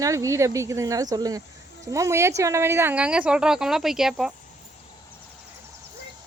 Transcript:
வீடு எப்படி இருக்குதுங்கனாலும் சொல்லுங்கள். சும்மா முயற்சி பண்ண வேண்டியது. அங்கங்கே சொல்கிற பக்கம்லாம் போய் கேட்போம்.